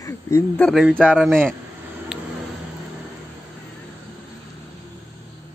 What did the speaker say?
Pinter deh bicara, Nek.